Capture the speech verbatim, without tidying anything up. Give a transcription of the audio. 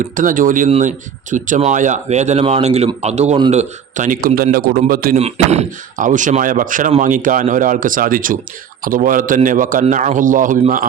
കിട്ടുന്ന ജോലിയിൽ നിന്ന് തുച്ഛമായ വേതനമാണെങ്കിലും അതുകൊണ്ട് തനിക്കും തന്റെ കുടുംബത്തിനും ആവശ്യമായ ഭക്ഷണം വാങ്ങിക്കാൻ ഒരാൾക്ക് സാധിച്ചു. അതുപോലെ തന്നെ വകന്നഅഹുല്ലാഹു ബിമാ.